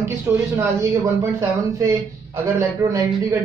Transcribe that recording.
की स्टोरी सुना दी है कि 1.7 से अगर इलेक्ट्रोनेगेटिविटी का।